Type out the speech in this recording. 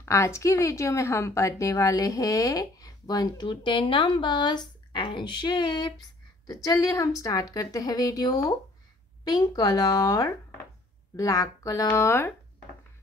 आज की वीडियो में हम पढ़ने वाले हैं 1 to 10 numbers and shapes. तो चलिए हम स्टार्ट करते हैं video. Pink colour, black colour,